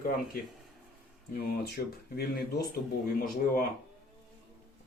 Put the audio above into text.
Американки, от, щоб вільний доступ був і, можливо,